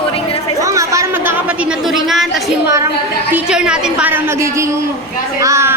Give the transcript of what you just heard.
Turing nila sa isa't Oo nga, parang magkakapatid na turingan, tapos yung parang teacher natin parang nagiging